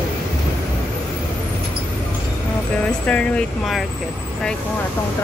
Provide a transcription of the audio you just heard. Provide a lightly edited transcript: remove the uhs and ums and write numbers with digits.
Okay, Western Wet Market. Try ko nga itong.